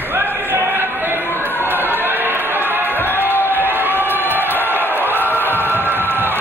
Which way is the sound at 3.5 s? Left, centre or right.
Right.